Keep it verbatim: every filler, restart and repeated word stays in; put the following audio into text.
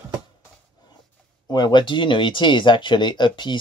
Well, what do you know? It is actually a piece.